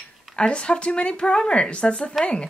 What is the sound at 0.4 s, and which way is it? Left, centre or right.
Speech, left.